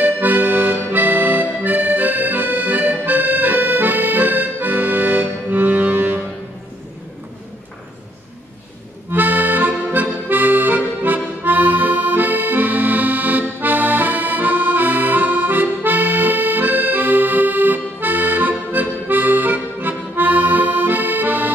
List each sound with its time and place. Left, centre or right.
0.0 s accordion: right
9.1 s accordion: right